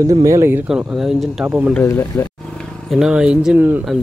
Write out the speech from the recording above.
வந்து மேலே இருக்கணும், அதாவது இன்ஜின் டாப் பண்ணுறதுல. ஏன்னா இன்ஜின் அந்த.